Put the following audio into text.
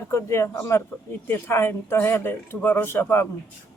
করে আমার ইতে থাকেন তাহলে একটু ভরসা পাবো।